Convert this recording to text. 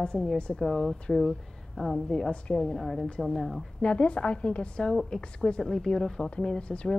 Years ago through the Australian art until now. Now this, I think, is so exquisitely beautiful. To me, this is really